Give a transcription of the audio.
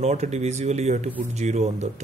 Not divisible, you have to put 0 on the top.